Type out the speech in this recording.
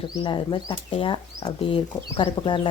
இருக்குல்ல, அது மாதிரி தட்டையாக அப்படி இருக்கும், கருப்பு கலரில்.